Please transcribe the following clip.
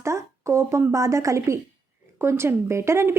కోపం బాధ కలిపి కొంచెం బెటర్.